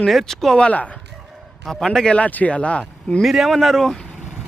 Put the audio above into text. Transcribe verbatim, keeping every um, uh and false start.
నేర్చుకోవాలా, ఆ పండగ ఎలా చేయాలా. మీరేమన్నారు?